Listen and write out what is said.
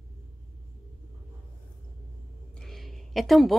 É tão bom.